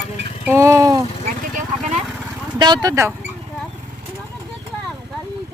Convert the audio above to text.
ও। বাড়িতে কেউ থাকে না? দাও তো, দাও।